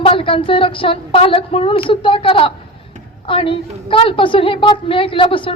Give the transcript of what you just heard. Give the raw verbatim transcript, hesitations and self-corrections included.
बालकांचे रक्षण पालक म्हणून सुद्धा करा. आणि कालपासून हे बातमी ऐकल्यापासून.